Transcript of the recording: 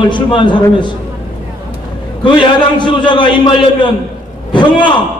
출마한 사람이었습니다. 그 야당 지도자가 입 말려면 평화,